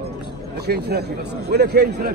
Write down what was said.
لا كاين تراكي ولا كاين تراكي.